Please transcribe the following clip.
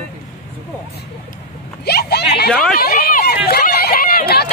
Yavaş.